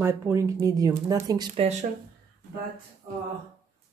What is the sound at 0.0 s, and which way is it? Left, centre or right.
Speech, centre.